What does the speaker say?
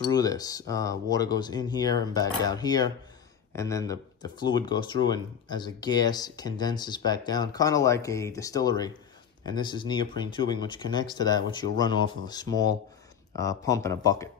Through this, water goes in here and back out here, and then the fluid goes through and as a gas condenses back down, kind of like a distillery. And this is neoprene tubing, which connects to that, which you'll run off of a small pump and a bucket.